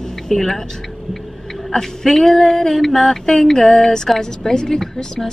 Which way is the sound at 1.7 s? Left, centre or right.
Centre.